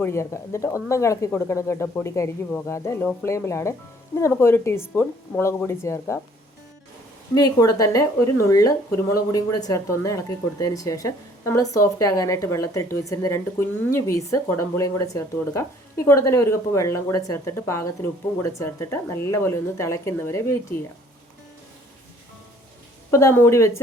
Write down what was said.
പൊടി ചേർക്കാം. എന്നിട്ട് ഒന്നും ഇളക്കി കൊടുക്കണം കേട്ടോ, പൊടി കരിഞ്ഞു പോകാതെ. ലോ ഫ്ലെയിമിലാണ്. ഇനി നമുക്ക് 1 ടീസ്പൂൺ മുളക് പൊടി ചേർക്കാം. ഇനി ഈ കൂടെ തന്നെ ഒരു നുള്ള് കുരുമുളക് പൊടിയും കൂടെ ചേർത്തൊന്ന് ഇളക്കി കൊടുത്തതിന് ശേഷം നമ്മൾ സോഫ്റ്റ് ആകാനായിട്ട് വെള്ളത്തിലിട്ട് വെച്ചിരുന്ന 2 കുഞ്ഞു പീസ് കുടംപുളിയും കൂടെ ചേർത്ത് കൊടുക്കാം. ഈ കൂടെ തന്നെ 1 കപ്പ് വെള്ളം കൂടെ ചേർത്തിട്ട് പാകത്തിന് ഉപ്പും കൂടെ ചേർത്തിട്ട് നല്ലപോലെ ഒന്ന് തിളയ്ക്കുന്നവരെ വെയിറ്റ് ചെയ്യാം. അപ്പോൾ ഇതാ മൂടി വെച്ച്.